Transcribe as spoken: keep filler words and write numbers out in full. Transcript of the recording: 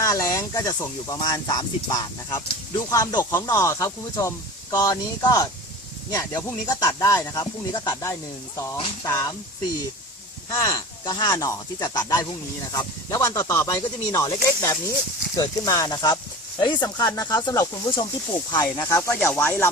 น้าแล้งก็จะส่งอยู่ประมาณ สามสิบ บาทนะครับ ดูความดกของหน่อครับคุณผู้ชมกอนี้ก็ เนี่ยเดี๋ยวพรุ่งนี้ก็ตัดได้นะครับพรุ่งนี้ก็ตัดได้ หนึ่ง สอง สาม สี่ ห้า ก็ ห้า หน่อที่จะตัดได้พรุ่งนี้นะครับ แล้ววันต่อๆไปก็จะมีหน่อเล็ก ๆ แบบนี้เกิดขึ้นมานะครับและที่สำคัญนะครับสำหรับคุณผู้ชมที่ปลูกไผ่นะครับ ก็อย่าไว้ลำ